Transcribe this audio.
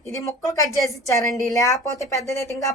ఇది ముక్కలు కట్ చేసి ఇచ్చారండి, లేకపోతే పెద్దదైతే ఇంకా.